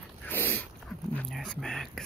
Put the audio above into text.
And there's Max.